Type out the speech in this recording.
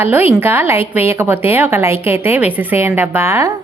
వాళ్ళు ఇంకా లైక్ వేయకపోతే ఒక లైక్ అయితే వేసేసేయండి అబ్బా.